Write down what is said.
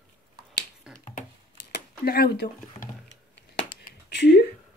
نعاودو. Tu.